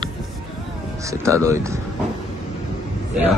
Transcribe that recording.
Você tá doido.